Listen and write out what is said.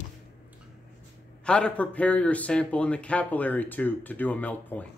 How to prepare your sample in the capillary tube to do a melt point.